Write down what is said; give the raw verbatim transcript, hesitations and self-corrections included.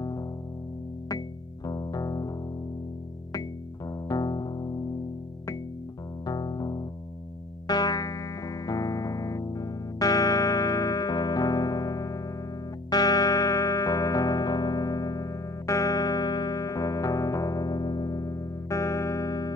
(no speech)